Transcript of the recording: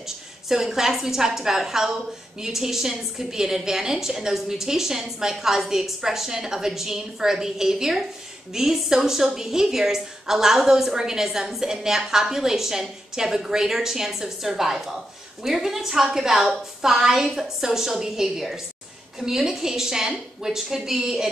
So in class we talked about how mutations could be an advantage, and those mutations might cause the expression of a gene for a behavior. These social behaviors allow those organisms in that population to have a greater chance of survival. We're going to talk about 5 social behaviors. Communication, which could be an